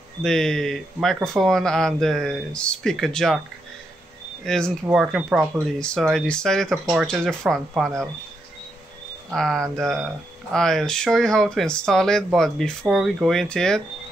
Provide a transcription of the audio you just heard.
The microphone and the speaker jack isn't working properly, so I decided to purchase the front panel, and I'll show you how to install it. But before we go into it,